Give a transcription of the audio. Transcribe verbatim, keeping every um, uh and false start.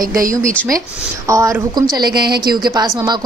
गई हूँ बीच में। और हुकुम चले गए हैं क्यू के पास, ममा को।